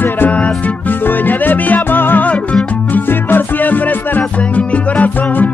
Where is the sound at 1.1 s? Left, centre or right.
Left.